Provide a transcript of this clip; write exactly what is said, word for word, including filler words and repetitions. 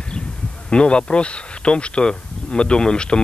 Но вопрос в том, что мы думаем, что